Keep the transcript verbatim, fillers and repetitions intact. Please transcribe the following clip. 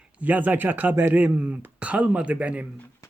Yazacak haberim kalmadı benim.